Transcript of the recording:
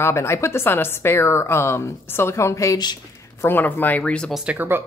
Robin. I put this on a spare silicone page from one of my reusable sticker book.